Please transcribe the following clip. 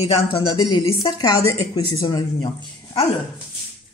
Ogni tanto andate lì, li staccate e questi sono gli gnocchi. Allora,